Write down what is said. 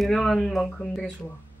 유명한 만큼 되게 좋아.